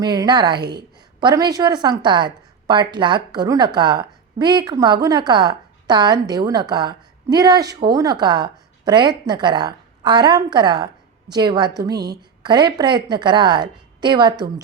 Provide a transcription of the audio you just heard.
मिळणार आहे. परमेश्वर सांगतात, पाठलाग करू नका, भीक मागू नका, ताण देऊ नका, निराश होऊ नका. प्रयत्न करा, आराम करा. जेव्हा तुम्ही खरे प्रयत्न कराल तेव्हा तुमच्या.